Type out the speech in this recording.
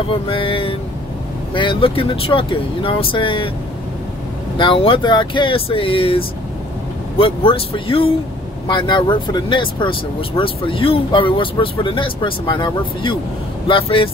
Man, look in the trucking, you know what I'm saying? Now, one thing I can say is what works for you might not work for the next person. What works for you, I mean, what works for the next person might not work for you. Like, for